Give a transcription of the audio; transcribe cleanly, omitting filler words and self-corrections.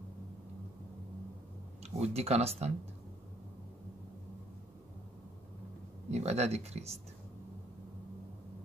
وال D constant، يبقى ده decreased.